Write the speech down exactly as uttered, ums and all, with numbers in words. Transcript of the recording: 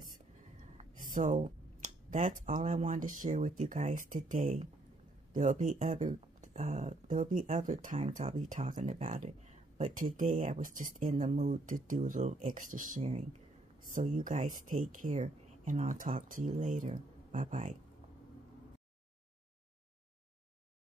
So that's all I wanted to share with you guys today. There'll be other, uh, there'll be other times I'll be talking about it. But today I was just in the mood to do a little extra sharing. So you guys take care, and I'll talk to you later. Bye-bye.